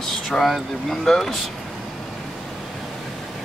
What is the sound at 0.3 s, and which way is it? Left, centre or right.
Speech, centre.